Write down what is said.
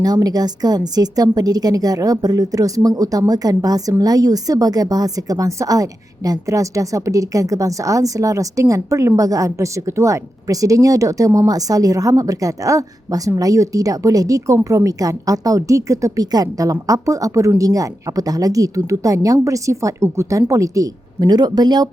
Menegaskan sistem pendidikan negara perlu terus mengutamakan bahasa Melayu sebagai bahasa kebangsaan dan teras dasar pendidikan kebangsaan selaras dengan Perlembagaan Persekutuan. Presidennya Dr. Muhammad Saleh Rahmat berkata, bahasa Melayu tidak boleh dikompromikan atau diketepikan dalam apa-apa rundingan, apatah lagi tuntutan yang bersifat ugutan politik. Menurut beliau,